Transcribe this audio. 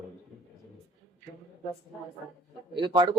ఇది పడుకో.